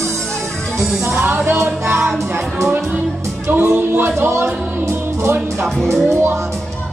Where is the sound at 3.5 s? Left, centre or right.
Right.